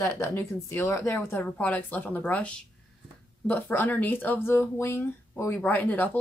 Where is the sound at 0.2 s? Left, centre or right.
Centre.